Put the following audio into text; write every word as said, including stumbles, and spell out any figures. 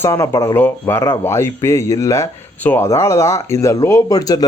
படங்களோ வர வாய்ப்பே இல்லை. ஸோ அதனால தான் இந்த லோ பட்ஜெட்டில்.